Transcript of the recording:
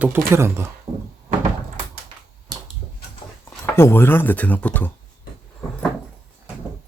똑똑해란다. 야, 왜 이러는데, 대낮부터.